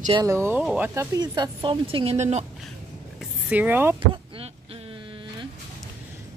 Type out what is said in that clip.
Jello, what a piece of something in the syrup.